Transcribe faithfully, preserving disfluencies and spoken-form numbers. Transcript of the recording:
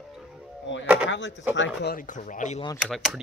Oh yeah, I have like this high quality karate launch. It's like pretty.